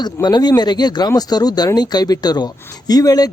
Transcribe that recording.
ಮನವಿ ಮೇರೆಗೆ ಗ್ರಾಮಸ್ಥರು ಧರಣಿ ಕೈಬಿಟ್ಟರು. ಈ ವೇಳೆ.